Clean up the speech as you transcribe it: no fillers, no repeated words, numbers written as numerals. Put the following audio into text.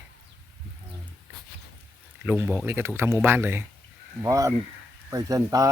ลุงบอกนี่ก็ถูกทั้งหมู่บ้านเลย บ่อันไปเส้นตา